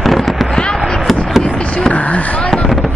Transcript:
Bad things that she did because she was volleyball.